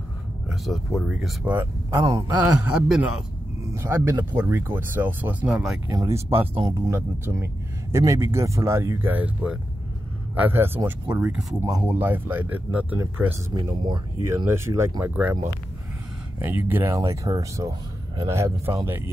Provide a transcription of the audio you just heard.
That's a Puerto Rican spot. I've been to Puerto Rico itself, so it's not like, you know, these spots don't do nothing to me. It may be good for a lot of you guys, but I've had so much Puerto Rican food my whole life, like nothing impresses me no more. Yeah, unless you like my grandma and you get down like her, so, and I haven't found that yet.